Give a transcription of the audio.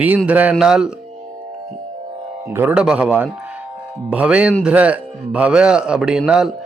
வீந்திரனால் கருட பகவான், பவேந்திர பவ அப்படின்னால்